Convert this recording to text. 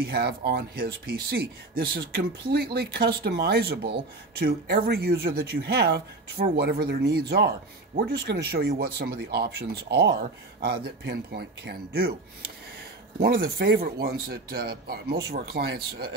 Have on his PC. This is completely customizable to every user that you have for whatever their needs are. We're just going to show you what some of the options are that PinPoint can do. One of the favorite ones that most of our clients